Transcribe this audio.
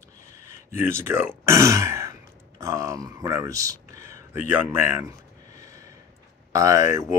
Years ago, when I was a young man, I